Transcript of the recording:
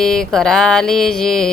कराली जे.